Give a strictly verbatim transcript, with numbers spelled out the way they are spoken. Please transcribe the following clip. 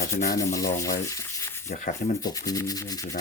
าชนะเนี่ยมารองไว้ อย่าขัดให้มันตกพื้นเพื่อนเสียดาย